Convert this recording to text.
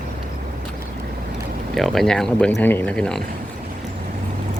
เดี๋ยวก็ย่างมาเบิ่งทางนี้นะพี่น้อง